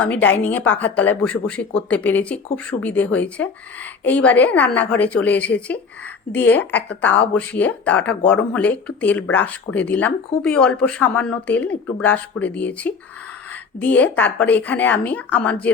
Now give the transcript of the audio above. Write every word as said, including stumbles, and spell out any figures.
আমি ডাইনিংয়ে পাখার তলায় বসে বসে করতে পেরেছি, খুব সুবিধে হয়েছে। এইবারে রান্নাঘরে চলে এসেছি, দিয়ে একটা তাওয়া বসিয়ে তাওয়াটা গরম হলে একটু তেল ব্রাশ করে দিলাম, খুবই অল্প সামান্য তেল একটু ব্রাশ করে দিয়েছি। দিয়ে তারপরে এখানে আমি আমার যে